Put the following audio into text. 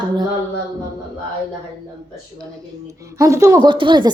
আল্লাহ আল্লাহ আল্লাহ আল্লাহ লা ইলাহা ইল্লা আনতা সুবহানাকা ইন্নী কুনতু। আমি তো তোমার করতে পারি।